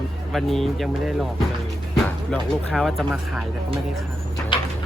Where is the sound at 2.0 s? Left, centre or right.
Centre.